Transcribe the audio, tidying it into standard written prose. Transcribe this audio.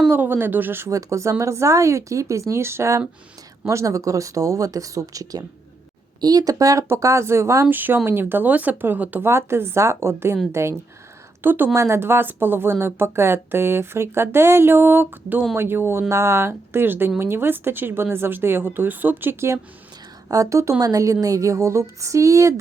Вони дуже швидко замерзають і пізніше можна використовувати в супчики. І тепер показую вам, що мені вдалося приготувати за один день. Тут у мене 2,5 пакети фрикадельок. Думаю, на тиждень мені вистачить, бо не завжди я готую супчики. А тут у мене ліниві голубці.